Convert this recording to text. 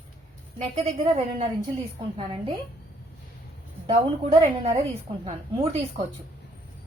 Neck దగ్గర 2.5 ఇంచులు తీసుకుంటున్నానండి. డౌన్ కూడా 2.5 తీసుకుంటున్నాను, 3 తీసుకోవచ్చు.